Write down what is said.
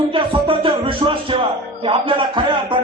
तुमच्या स्वतःच्यावर विश्वास ठेवा की आपल्याला खऱ्या अर्थाने.